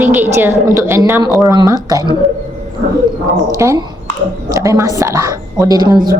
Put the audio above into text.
Ringgit je untuk enam orang makan. Kan? Tak payah masak lah. Order dengan.